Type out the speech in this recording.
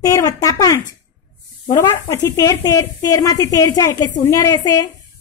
13 વત્તા 5, બરોબર? પછી 13 13, 13માંથી 13 જાય એટલે શૂન્ય રહેશે.